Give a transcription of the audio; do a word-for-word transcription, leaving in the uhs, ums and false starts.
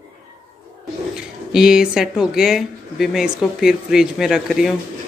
ये सेट हो गया है, अभी मैं इसको फिर फ्रिज में रख रही हूँ।